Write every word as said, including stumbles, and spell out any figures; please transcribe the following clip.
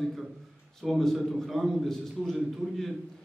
Svome svetom hramu gde se služe liturgije.